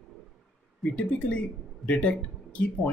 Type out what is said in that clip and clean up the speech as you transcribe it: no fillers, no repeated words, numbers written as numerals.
We typically detect key points.